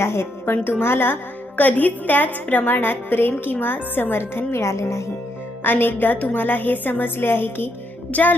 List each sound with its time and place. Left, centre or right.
0.0 s a woman's voice: left
1.5 s a woman's voice: left
4.2 s a woman's voice: left
5.6 s a woman's voice: left
7.0 s a woman's voice: left
8.1 s a woman's voice: left